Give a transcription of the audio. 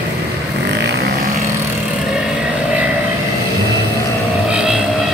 (no speech)